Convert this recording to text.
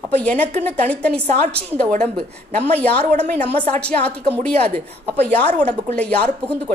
அப்ப எனக்குன்னு தனித்தனி சாட்சி இந்த உடம்பு. நம்ம யார் உடம்பை நம்ம சாட்சியா ஆக்கிக்க முடியாது. அப்ப யார் உடம்புக்குள்ள யார் புகுந்து